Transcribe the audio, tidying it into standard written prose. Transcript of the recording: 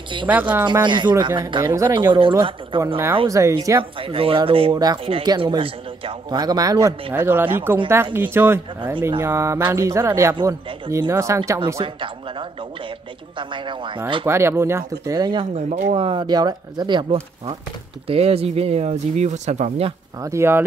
Các bác mang đi du lịch này để được rất là nhiều đồ luôn, quần áo, giày dép, rồi là đồ đạc phụ kiện của mình thoải mái luôn. Đấy, rồi là đi công tác, đi chơi. Đấy, mình mang đi rất là đẹp luôn, nhìn nó sang trọng lịch sự. Quan trọng là nó đủ đẹp để chúng ta mang ra ngoài. Đấy, quá đẹp luôn nhá, thực tế đấy nhá, người mẫu đeo đấy, rất đẹp luôn. Đó, thực tế review sản phẩm nhá. Đó, thì.